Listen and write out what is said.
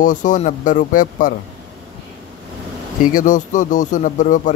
290 रुपये पर। ठीक है दोस्तों, 290 रुपये पर।